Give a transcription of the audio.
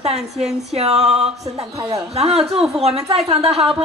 诞千秋，圣诞快乐！然后祝福我们在场的好朋。